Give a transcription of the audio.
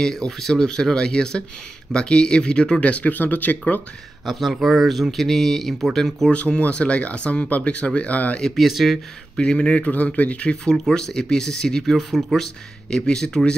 Official ৱেবছাইটত আহি আছে। বাকী এই ভিডিঅ'টোৰ ডেছক্ৰিপশ্যনটো চেক কৰক, আপোনালোকৰ যোনখিনি ইম্পৰ্টেণ্ট কৰ্চসমূহ আছে, like Assam public service, APSCৰ preliminary 2023 full course, APSC CDPOৰ full course, APSC tourism.